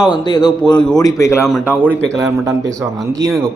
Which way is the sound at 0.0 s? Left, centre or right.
Centre.